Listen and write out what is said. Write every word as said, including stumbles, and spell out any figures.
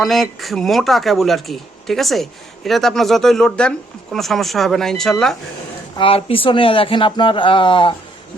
অনেক মোটা কেবল আর কি, ঠিক আছে। এটাতে আপনার যতই লোড দেন কোনো সমস্যা হবে না ইনশাল্লাহ। আর পিছনে দেখেন আপনার।